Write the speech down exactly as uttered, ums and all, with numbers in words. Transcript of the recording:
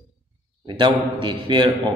Without the fear of.